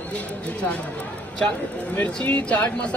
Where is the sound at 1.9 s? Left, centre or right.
Left.